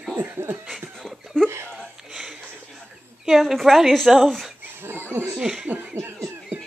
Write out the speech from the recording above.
You have to be proud of yourself.